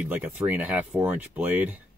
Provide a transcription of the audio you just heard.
Like a 3.5, 4-inch blade.